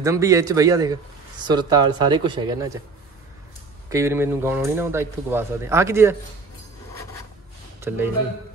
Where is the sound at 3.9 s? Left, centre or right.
Centre.